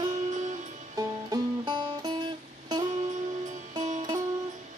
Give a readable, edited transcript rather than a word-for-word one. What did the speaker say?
(no speech)